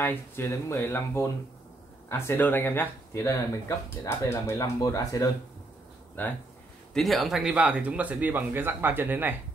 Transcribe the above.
Chia đến 15V AC đơn anh em nhé. Thì đây là mình cấp điện áp, đây là 15V AC đơn. Đấy. Tín hiệu âm thanh đi vào thì chúng ta sẽ đi bằng cái rãnh ba chân thế này.